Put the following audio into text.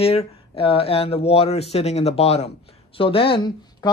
Here, and the water is sitting in the bottom. So then